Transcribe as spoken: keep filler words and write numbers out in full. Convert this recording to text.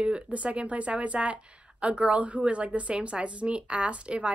The second place I was at, a girl who was like the same size as me asked if I